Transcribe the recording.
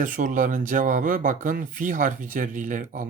Soruların cevabı bakın fi harfi cerriyle.